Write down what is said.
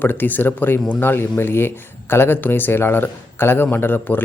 சிறப்புரை முன்னாள் எம்எல்ஏ, கழக துணை செயலாளர், கழக மண்டல பொருளாளர்.